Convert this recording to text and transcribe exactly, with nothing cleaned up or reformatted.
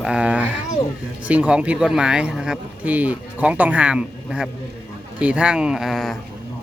อ่า สิ่งของผิดกฎหมายนะครับ ที่ของต้องห้ามนะครับ ที่ทางอ่า